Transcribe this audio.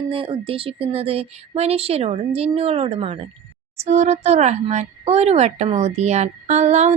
എന്ന് ഉദ്ദേശിക്കുന്നത് മനുഷ്യരോടും ജിന്നുകളോടുമാണ്. സൂറത്തുർ റഹ്മാൻ ഒരു വട്ടം ഓതിയാൽ അള്ളാഹു.